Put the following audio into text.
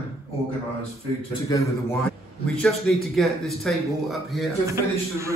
Organised food to go with the wine. We just need to get this table up here to finish the room.